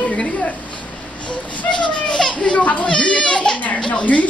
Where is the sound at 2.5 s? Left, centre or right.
Left.